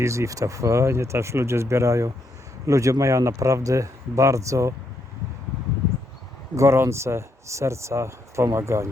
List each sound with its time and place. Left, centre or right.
0.0 s speech: right
6.6 s speech: right